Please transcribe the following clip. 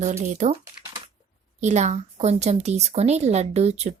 లేదో. ఇలా కొంచెం తీసుకొని లడ్డు చుట్టూ.